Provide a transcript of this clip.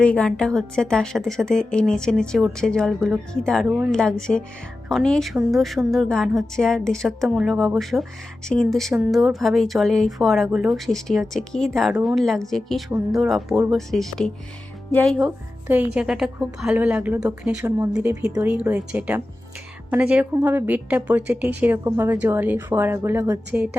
এই গানটা হচ্ছে, তার সাথে সাথে এই নেচে নেচে উঠছে জলগুলো, কি দারুণ লাগছে। অনেক সুন্দর সুন্দর গান হচ্ছে আর দেশাত্মমূলক অবশ্য, সে কিন্তু সুন্দরভাবে এই জলের এই ফোয়ারাগুলো সৃষ্টি হচ্ছে। কি দারুণ লাগছে, কি সুন্দর অপূর্ব সৃষ্টি। যাই হোক, তো এই জায়গাটা খুব ভালো লাগলো। দক্ষিণেশ্বর মন্দিরের ভিতরেই রয়েছে এটা, মানে যেরকমভাবে বিটটা পড়ছে ঠিক সেরকমভাবে জলের ফোয়ারাগুলো হচ্ছে। এটা।